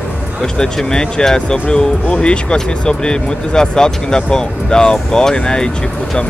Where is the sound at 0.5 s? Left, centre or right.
Centre.